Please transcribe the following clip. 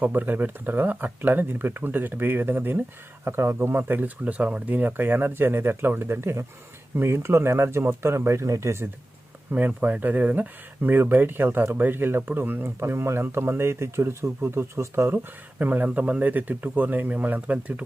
కొబ్బరికాయలు పెడుతుంటారు కదా, అట్లానే దీన్ని పెట్టుకుంటే ఈ విధంగా దీన్ని అక్కడ గుమ్మం తగిలించుకుంటే చాలు అన్నమాట. దీని యొక్క ఎనర్జీ అనేది ఎట్లా ఉండిద్దంటే మీ ఇంట్లో ఉన్న ఎనర్జీ మొత్తం బయటకు నెట్టేసిద్ది, మెయిన్ పాయింట్. అదేవిధంగా మీరు బయటికి వెళ్తారు, బయటికి వెళ్ళినప్పుడు మిమ్మల్ని ఎంతమంది అయితే చెడు చూపుతూ చూస్తారు, మిమ్మల్ని ఎంతమంది అయితే తిట్టుకొని మిమ్మల్ని ఎంతమంది.